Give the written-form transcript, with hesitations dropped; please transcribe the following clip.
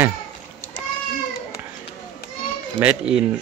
Made in.